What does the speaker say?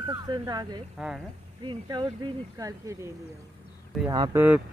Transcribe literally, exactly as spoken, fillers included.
पसंद आ गए। हाँ ना? प्रिंट आउट भी निकाल के ले लिया। तो यहाँ पे।